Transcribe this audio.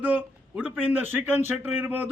ಉಡುಪಿಯಿಂದ ಶ್ರೀಕಾಂತ್ ಶೆಟ್ಟರ್ ಇರ್ಬೋದು.